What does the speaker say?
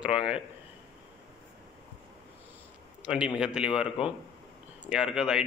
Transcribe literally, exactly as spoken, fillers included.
கொடுத்துருவாங்க. வண்டி மிக தெளிவாக இருக்கும். யாருக்காவது ஐ.